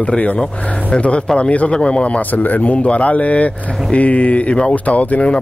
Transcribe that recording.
Río, ¿no? Entonces para mí eso es lo que me mola más, el mundo Arale, y me ha gustado, tiene una